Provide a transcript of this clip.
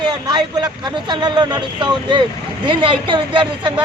నాయకుల కనుసన్నల్లో నడుస్తూ ఉంది. దీన్ని ఐక్య విద్యార్థి సంఘాలు.